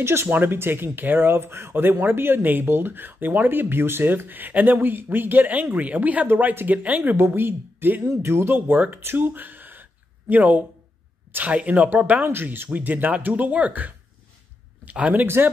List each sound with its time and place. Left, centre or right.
0.0 s speech: right
6.2 s speech: right
8.5 s speech: right
12.6 s speech: right
15.2 s speech: right